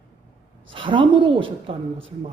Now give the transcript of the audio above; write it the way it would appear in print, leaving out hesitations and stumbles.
사람으로 오셨다는 것을.